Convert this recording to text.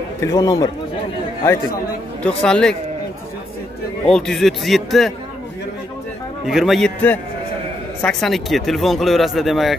Telefon nomer ayting. 90lik 637 27 82. Telefon qilaverasizlar demak.